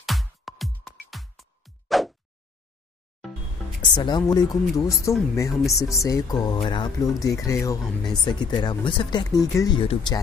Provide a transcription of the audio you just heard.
अस्सलाम वालेकुम दोस्तों, मैं हूं मुसफ़ शेख और आप लोग देख रहे हो हमेशा की तरह मुसफ़ technical YouTube channel.